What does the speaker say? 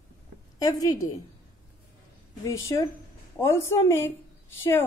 every day. We should also make sure.